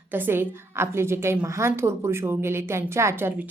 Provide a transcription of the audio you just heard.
तसेच आपले जे काही महान थोर पुरुष होऊन गेले त्यांच्या आचार विचार.